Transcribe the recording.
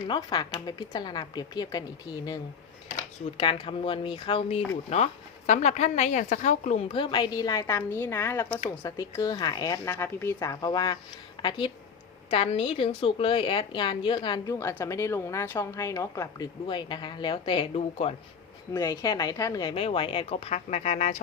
เนาะฝากนำไปพิจารณาเปรียบเทียบกันอีกทีหนึ่ง สูตรการคำนวณมีเข้ามีหลุดเนาะสำหรับท่านไหนอยากจะเข้ากลุ่มเพิ่ม ID Line ตามนี้นะ แล้วก็ส่งสติกเกอร์หาแอดนะคะพี่ๆจ๋าเพราะว่าอาทิตย์จันทร์นี้ถึงศุกร์เลยแอดงานเยอะงานยุ่งอาจจะไม่ได้ลงหน้าช่องให้เนาะกลับดึกด้วยนะคะ แล้วแต่ดูก่อนเหนื่อยแค่ไหนถ้าเหนื่อยไม่ไหวแอดก็พักนะคะหน้าช่อง